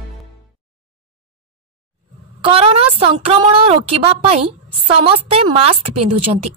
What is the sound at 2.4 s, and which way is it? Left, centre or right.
A woman's voice, centre.